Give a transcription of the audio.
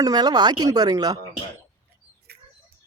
மேலே வாக்கிங் போகிறீங்களா?